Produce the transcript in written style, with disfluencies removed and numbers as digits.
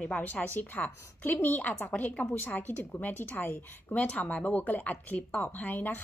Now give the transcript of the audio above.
พยาบาลวิชาชีพค่ะ คลิปนี้อาจจากประเทศกัมพูชาคิดถึงคุณแม่ที่ไทย คุณแม่ถามมาแม่โบก็เลยอัดคลิปตอบให้นะคะ